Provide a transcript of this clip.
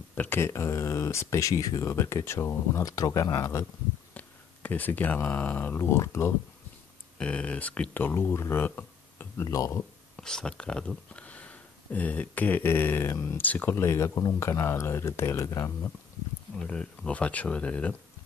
Perché specifico, perché c'ho un altro canale che si chiama L'Urlo, scritto L'Urlo, staccato, che si collega con un canale Telegram, lo faccio vedere.